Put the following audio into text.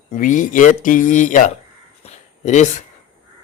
VATER. It is.